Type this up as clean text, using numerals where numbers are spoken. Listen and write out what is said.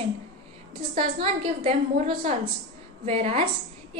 This does not give them more results. Whereas,